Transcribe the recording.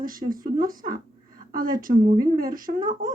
Лишив судно сам. Але чому він вирушив на